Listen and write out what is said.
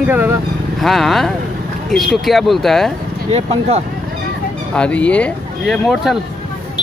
हाँ, इसको क्या बोलता है? ये पंखा। और ये मोटरसाइकिल।